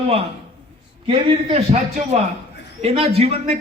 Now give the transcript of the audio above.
કેવી રીતે સાચવવા, એના જીવનને.